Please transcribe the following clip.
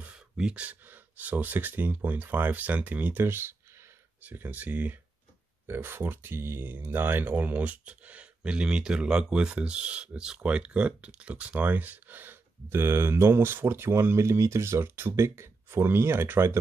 Weeks, so 16.5 centimeters. So you can see the 49 almost millimeter lug width it's quite good. It looks nice. The Nomos 41 millimeters are too big for me. I tried them.